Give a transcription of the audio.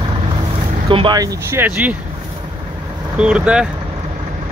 Kombajnik siedzi. Kurde.